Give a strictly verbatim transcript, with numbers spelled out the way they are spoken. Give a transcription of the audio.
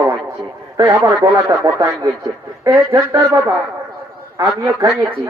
খাওয়াইছে, তাই আমার গলাটা মোটাই গেছে। এ ঝন্টার বাবা, আমিও খাইয়েছি।